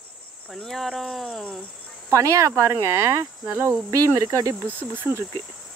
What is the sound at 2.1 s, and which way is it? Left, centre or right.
Speech, right.